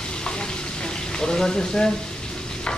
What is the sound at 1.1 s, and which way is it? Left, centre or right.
Speech, centre.